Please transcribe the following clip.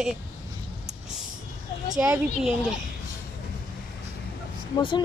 चाय भी पियेंगे। मौसम।